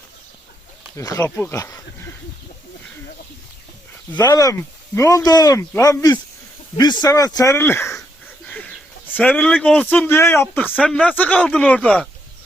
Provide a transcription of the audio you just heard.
Kapı. Zalim ne oldu oğlum? Lan biz sana serinlik olsun diye yaptık. Sen nasıl kaldın orada?